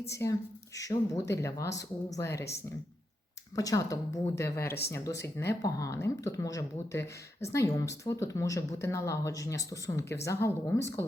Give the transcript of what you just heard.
Що буде для вас у вересні? Початок буде вересня досить непоганим. Тут може бути знайомство, тут може бути налагодження стосунків загалом з